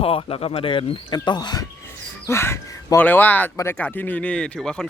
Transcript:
พอแล้วก็มาเดินกันต่อ บอกเลยว่าบรรยากาศที่นี่นี่ถือว่าค่อน